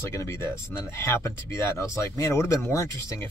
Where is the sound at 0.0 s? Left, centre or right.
Left.